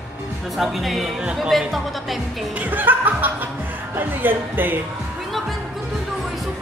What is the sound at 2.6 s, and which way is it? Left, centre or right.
A woman's voice, right.